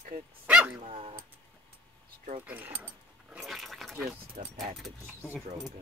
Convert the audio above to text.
Cook some stroganoff. Just a package of stroganoff.